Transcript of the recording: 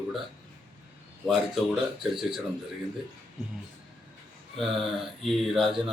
కూడా వారితో కూడా చర్చించడం జరిగింది. ఈ రాజీనామా.